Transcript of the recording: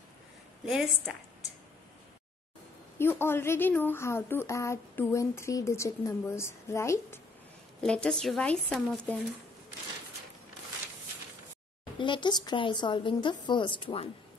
Let us start. You already know how to add 2 and 3 digit numbers, right? Let us revise some of them. Let us try solving the first one.